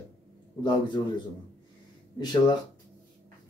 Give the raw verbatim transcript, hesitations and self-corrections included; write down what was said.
Bu daha güzel oluyor o zaman. İnşallah.